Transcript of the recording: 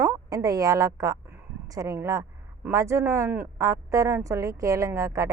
இந்த ஏலக்காய், சரிங்களா? மஜ்னூன் அக்தர்னு சொல்லி கேளுங்க கடை.